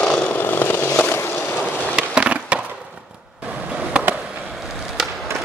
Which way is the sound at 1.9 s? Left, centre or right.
Centre.